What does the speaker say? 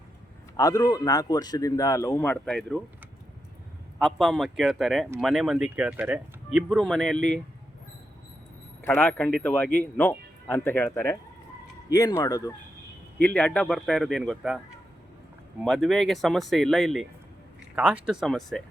ಆದರೂ 4 ವರ್ಷದಿಂದ ಲವ್ ಮಾಡ್ತಾಯಿದ್ರು. ಅಪ್ಪ ಅಮ್ಮ ಕೇಳ್ತಾರೆ, ಮನೆ ಮಂದಿ ಕೇಳ್ತಾರೆ. ಇಬ್ಬರು ಮನೆಯಲ್ಲಿ ಖಡಾಖಂಡಿತವಾಗಿ ನೋ ಅಂತ ಹೇಳ್ತಾರೆ. ಏನು ಮಾಡೋದು? ಇಲ್ಲಿ ಅಡ್ಡ ಬರ್ತಾ ಇರೋದೇನು ಗೊತ್ತಾ? ಮದುವೆಗೆ ಸಮಸ್ಯೆ ಇಲ್ಲ ಇಲ್ಲಿ, ಕಾಸ್ಟ್ ಸಮಸ್ಯೆ.